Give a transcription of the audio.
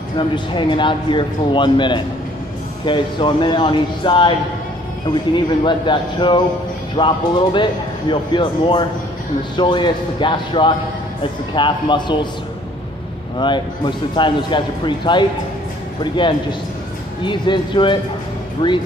And I'm just hanging out here for 1 minute. Okay, so a minute on each side, and we can even let that toe drop a little bit. You'll feel it more in the soleus, the gastroc, that's the calf muscles. All right, most of the time those guys are pretty tight, but again, just ease into it, breathe.